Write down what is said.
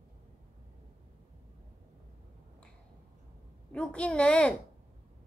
여기는.